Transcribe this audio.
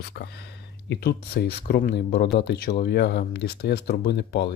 І тут цей скромний бородатий чолов'яга дістає з торбини паличку.